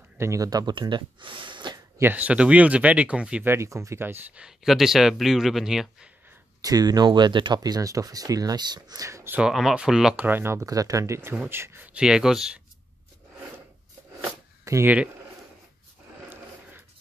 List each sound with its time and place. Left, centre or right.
0.2 s speech: right
2.1 s speech: centre
3.4 s speech: right
4.4 s speech: centre
6.6 s speech: right
9.5 s speech: centre
10.1 s speech: right
10.7 s speech: right
11.4 s speech: right
11.8 s speech: centre
14.6 s a sound: right